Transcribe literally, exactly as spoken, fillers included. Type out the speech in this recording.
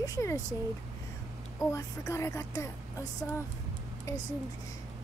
You should have saved. Oh, I forgot I got the a soft S M G.